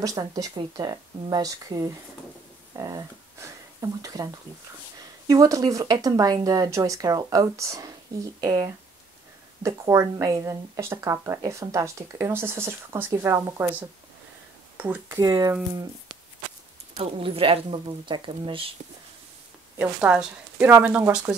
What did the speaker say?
Bastante da escrita, mas que é muito grande o livro. E o outro livro é também da Joyce Carol Oates e é The Corn Maiden. Esta capa é fantástica. Eu não sei se vocês conseguiram ver alguma coisa, porque o livro era de uma biblioteca, mas ele está... Eu normalmente não gosto de coisas